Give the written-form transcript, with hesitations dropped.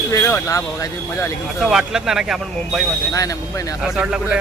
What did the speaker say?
वेगळं वाटलं, हा बाबा, काहीतरी मजा आली. असं वाटलंच नाही ना की आपण मुंबईमध्ये? नाही, मुंबई नाही. असं वाटलं कुठे.